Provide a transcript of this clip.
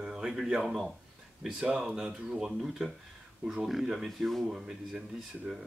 Régulièrement. Mais ça, on a toujours un doute. Aujourd'hui, la météo met des indices de.